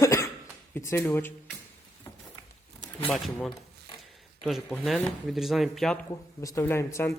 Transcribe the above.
Підсилювач. Бачимо, он теж погнений. Відрізаємо п'ятку, виставляємо центр.